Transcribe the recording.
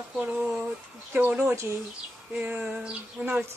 Acolo teologii înalți.